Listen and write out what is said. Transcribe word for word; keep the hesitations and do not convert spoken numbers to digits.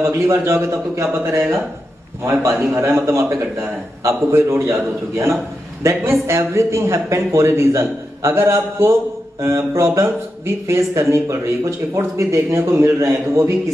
अगली बार जाओगे तो आपको क्या पता रहेगा, वहां पानी भरा है, मतलब वहां पे गड्ढा है, आपको कोई रोड याद हो चुकी है ना। That means everything happen for a reason. अगर आपको प्रॉब्लम्स भी फेस करनी पड़ रही है, कुछ एफर्ट्स भी देखने को मिल रहे हैं, तो वो भी।